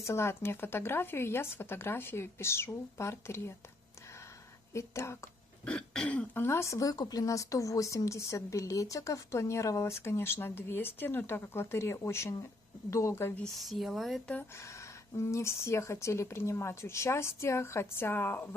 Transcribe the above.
Присылает мне фотографию, я с фотографией пишу портрет. Итак, у нас выкуплено 180 билетиков. Планировалось, конечно, 200, но так как лотерея очень долго висела, это не все хотели принимать участие, хотя в